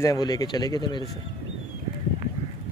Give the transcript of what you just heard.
हैं वो लेके चले गए थे मेरे से।